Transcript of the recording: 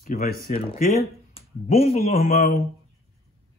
Que vai ser o quê? Bumbo normal.